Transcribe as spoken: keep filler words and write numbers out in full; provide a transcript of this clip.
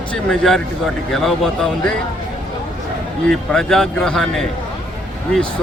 మంచి మెజారిటీ తోటి గెలవబోతా ఉంది. ఈ ప్రజాగ్రహాన్ని ఈ.